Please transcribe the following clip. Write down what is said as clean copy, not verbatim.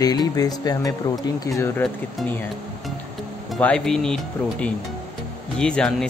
Daily base पे हमें protein की ज़रूरत कितनी है, why we need protein, ये जानने।